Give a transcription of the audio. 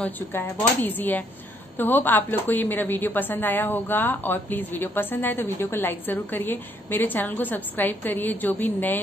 हो चुका है, बहुत इजी है। तो होप आप लोग को ये मेरा वीडियो पसंद आया होगा और प्लीज़ वीडियो पसंद आए तो वीडियो को लाइक ज़रूर करिए, मेरे चैनल को सब्सक्राइब करिए। जो भी नए